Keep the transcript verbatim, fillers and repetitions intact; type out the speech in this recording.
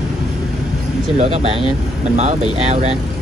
Xin lỗi các bạn nha, mình mở bị out ra.